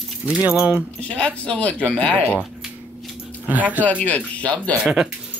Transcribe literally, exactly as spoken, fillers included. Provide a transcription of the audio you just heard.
Leave me alone. She acts so like dramatic. She acts like you had shoved her.